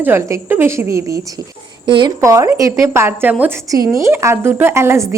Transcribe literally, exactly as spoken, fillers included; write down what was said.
জলটা একটু বেশি দিয়ে দিয়েছি। এরপর এতে পাঁচ চামচ চিনি আর দুটো এলাচ দিয়ে।